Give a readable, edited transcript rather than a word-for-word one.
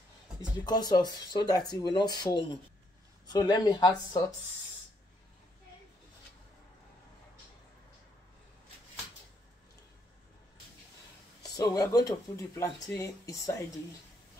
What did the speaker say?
It's because of so that it will not foam. So let me add salt. So we are going to put the plantain inside the.